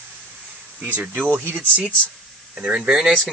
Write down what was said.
These are dual heated seats, and they're in very nice condition.